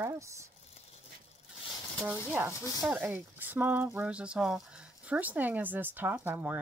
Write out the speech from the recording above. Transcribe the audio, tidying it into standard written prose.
So yeah, we've got a small roses haul. First thing is this top I'm wearing.